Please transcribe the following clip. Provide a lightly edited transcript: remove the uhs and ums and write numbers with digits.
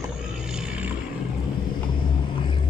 (no speech)